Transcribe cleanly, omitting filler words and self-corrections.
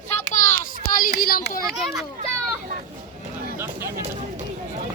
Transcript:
সাবাস, তালি দিলাম তোর জন্য।